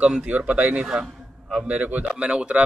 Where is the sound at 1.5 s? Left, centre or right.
Right.